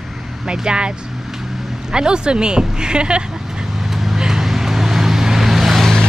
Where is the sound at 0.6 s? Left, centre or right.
Right.